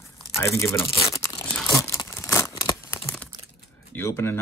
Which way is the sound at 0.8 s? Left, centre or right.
Centre.